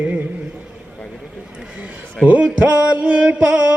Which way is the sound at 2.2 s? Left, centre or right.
Centre.